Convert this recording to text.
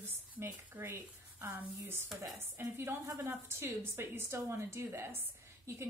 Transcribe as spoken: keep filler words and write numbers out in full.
Make great um, use for this. And if you don't have enough tubes, but you still wanna do this, you can